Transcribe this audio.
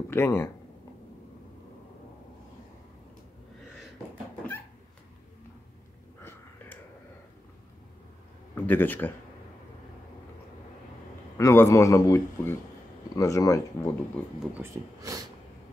Крепление. Дырочка. Ну, возможно, будет нажимать, воду выпустить.